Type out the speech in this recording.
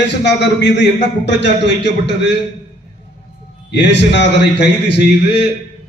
இயேசுநாதர் மீது என்ன குற்றச்சாட்டு வைக்கப்பட்டது? இயேசுநாதரை கைது செய்து